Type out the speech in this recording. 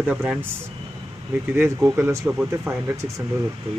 పెద్ద బ్రాండ్స్ మీకు ఇదే గో కలర్స్లో పోతే 500-600 దొరుకుతుంది.